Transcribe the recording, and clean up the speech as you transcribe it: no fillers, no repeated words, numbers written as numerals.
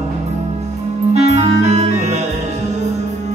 Nhưng lệ rơi.